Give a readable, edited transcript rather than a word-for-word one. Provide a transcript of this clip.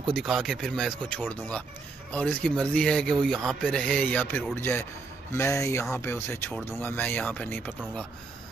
को दिखा के फिर मैं इसको छोड़ दूंगा। और इसकी मर्ज़ी है कि वो यहाँ पे रहे या फिर उड़ जाए, मैं यहाँ पे उसे छोड़ दूंगा, मैं यहाँ पे नहीं पकड़ूंगा।